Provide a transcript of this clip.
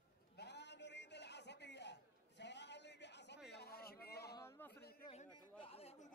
ما نريد العصبية، سواء اللي بعصبية هاشمية المصري.